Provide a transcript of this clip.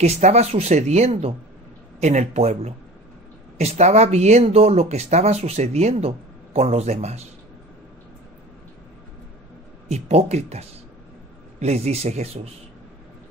Que estaba sucediendo en el pueblo. Estaba viendo lo que estaba sucediendo con los demás. Hipócritas, les dice Jesús.